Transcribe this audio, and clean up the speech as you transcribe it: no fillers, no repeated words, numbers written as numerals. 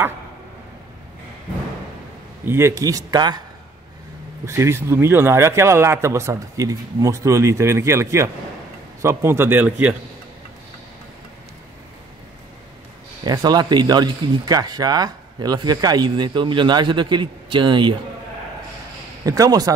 E aqui está o serviço do milionário. Olha aquela lata, moçada, que ele mostrou ali, tá vendo aquela aqui, ó? Só a ponta dela aqui, ó. Essa lata aí, na hora de encaixar, ela fica caindo, né? Então o milionário já deu aquele tchan aí, ó. Então, moçada,